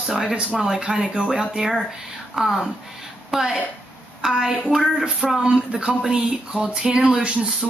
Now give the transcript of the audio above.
So I just want to like kind of go out there. But I ordered from the company called Tanning Lotion Source.